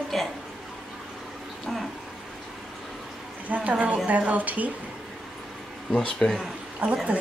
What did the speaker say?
Is that their little teeth? Must be. Oh, look,